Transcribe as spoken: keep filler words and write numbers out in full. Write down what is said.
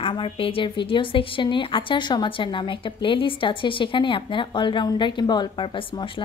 আমার পেজের ভিডিও সেকশনে আচার সমাচার নামে একটা প্লে লিস্ট আছে, সেখানে আপনারা অলরাউন্ডার কিংবা অল পারপাস মশলা।